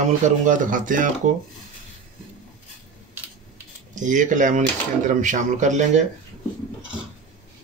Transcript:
शामिल करूँगा, दिखाते हैं आपको। एक लेमन इसके अंदर हम शामिल कर लेंगे।